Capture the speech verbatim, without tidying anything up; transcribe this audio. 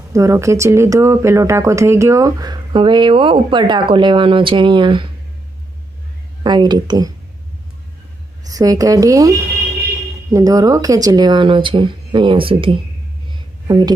દોરો ખેંચી લીધો, પેલો ટાંકો થઈ ગયો. હવે એવો ઉપર ટાંકો લેવાનો છે અહીંયા આવી રીતે સોય કાઢી ને દોરો ખેંચી લેવાનો છે અહીંયા સુધી આવી રીતે.